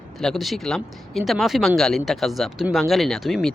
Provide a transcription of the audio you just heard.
তাহলে এখন শিখলাম ইনতা মাফি বাঙ্গাল ইনতা কাজ্জাব, তুমি বাঙালি না, তুমি।